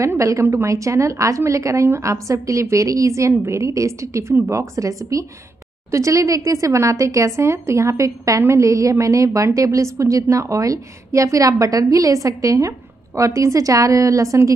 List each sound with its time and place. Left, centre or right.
0.0 s speech: right